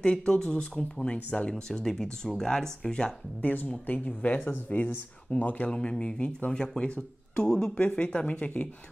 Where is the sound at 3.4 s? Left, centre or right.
Left.